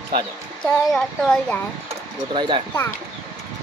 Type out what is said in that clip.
ខ្លាច ចូលយកត្រីដែរ យកត្រីដែរ ចា។